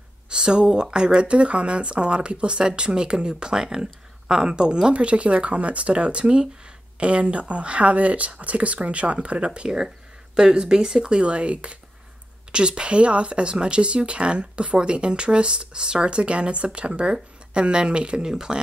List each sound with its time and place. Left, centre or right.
0.3 s speech: centre
9.7 s speech: centre
18.3 s speech: centre